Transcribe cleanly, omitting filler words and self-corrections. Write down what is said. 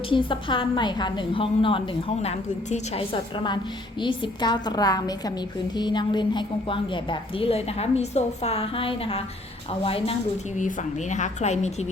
ที่สะพานใหม่ค่ะ 1 ห้องนอน 1 ห้องน้ำพื้นที่ใช้สอยประมาณ 29 ตารางเมตรค่ะมีพื้นที่นั่งเล่นให้กว้างๆใหญ่แบบนี้เลยนะคะ มีโซฟาให้นะคะ เอาไว้นั่งดูทีวีฝั่งนี้นะคะ ใครมีทีวี